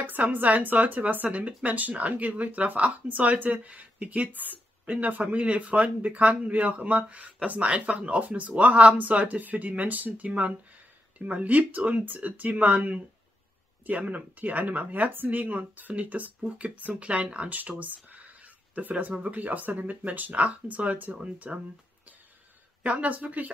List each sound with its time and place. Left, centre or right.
0.0 s speech: right
21.5 s speech: centre
22.8 s speech: right